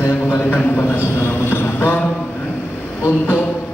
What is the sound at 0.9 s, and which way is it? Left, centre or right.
A man's voice, left.